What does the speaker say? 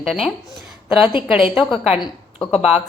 వెంటనే. తర్వాత ఇక్కడైతే ఒక బాక్స్.